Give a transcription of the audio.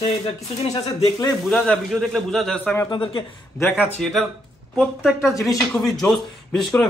এটা কিছু জিনিস আছে দেখলে বোঝা যায়, ভিডিও দেখলে বোঝা যায়। আমি আপনাদেরকে দেখাচ্ছি, এটার প্রত্যেকটা জিনিসই খুবই জোস, বিশেষ করে।